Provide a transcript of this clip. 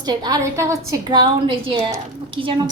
আর এটা হচ্ছে গ্রাউন্ড, এই যে কি যেন।